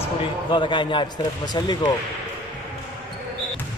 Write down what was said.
12-9, επιστρέφουμε σε λίγο.